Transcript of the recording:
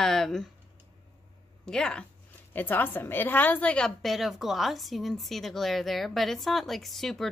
Yeah, it's awesome. It has like a bit of gloss. You can see the glare there, but it's not like super